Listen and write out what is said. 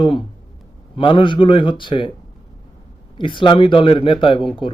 মানুষগুলোই হচ্ছে ইসলামী দলের নেতা এবং কর্মী।